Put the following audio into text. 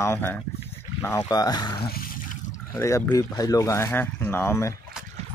नाव है, नाव का अरे अभी भाई लोग आए हैं नाव में।